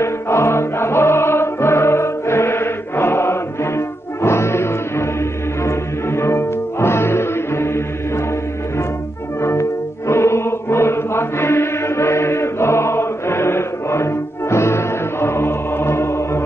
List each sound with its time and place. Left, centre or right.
0.0 s music: left
9.4 s music: left